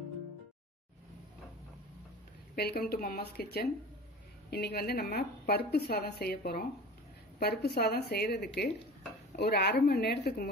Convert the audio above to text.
Welcome to Mamma's kitchen. இன்றைக்கி வந்து நம்ம பருப்பு சாதம் செய்ய போகிறோம். பருப்பு சாதம் செய்கிறதுக்கு ஒரு அரை மணி நேரத்துக்கு